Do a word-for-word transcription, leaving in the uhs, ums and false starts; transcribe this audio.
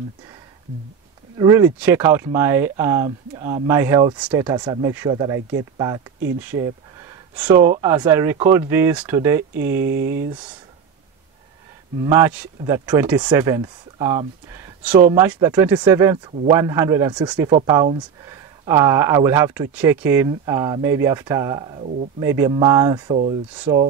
Really check out my, um, uh, my health status and make sure that I get back in shape. So as I record this, today is March the twenty-seventh. Um, so March the twenty-seventh, one hundred and sixty-four pounds. Uh, I will have to check in, uh, maybe after maybe a month or so.